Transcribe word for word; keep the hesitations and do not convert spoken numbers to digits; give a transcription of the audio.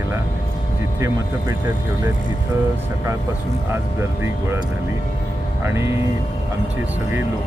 जिथे मतपेट्या ठेवल्या तिथं सकाळपासून आज गर्दी गोळा झाली आणि आमचे सगळे लोक.